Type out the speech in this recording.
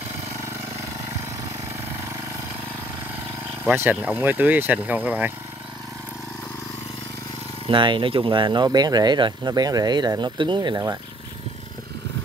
Quá sình, ông mới tưới sình không các bạn ơi. Nay nói chung là nó bén rễ rồi, nó bén rễ là nó cứng rồi nè các bạn.